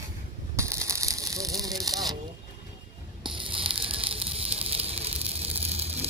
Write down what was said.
तो घूम गइल का हो।